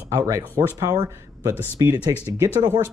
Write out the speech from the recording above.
outright horsepower, but the speed it takes to get to the horsepower.